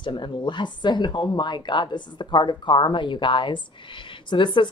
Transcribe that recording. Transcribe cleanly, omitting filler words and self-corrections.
And lesson. Oh my God, this is the card of karma, you guys. So this is